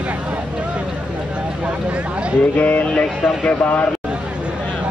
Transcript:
ये गेंद leg stump के बाहर।